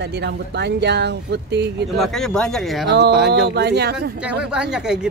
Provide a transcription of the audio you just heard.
Tadi rambut panjang, putih gitu. Ya, makanya banyak ya rambut panjang putih banyak. Itu kan cewek banyak kayak gitu.